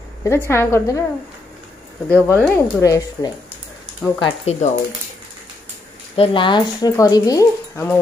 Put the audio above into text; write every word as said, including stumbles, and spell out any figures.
ସେ ତ ଛାଁ କରିଦେବେ। ଆଉ ତୋ ଦେହ ଭଲ ନାହିଁ, ତୁ ରେଷ୍ଟ ନେ, ମୁଁ କାଟି ଦଉଛି। ତ ଲାଷ୍ଟରେ କରିବି ଆମ।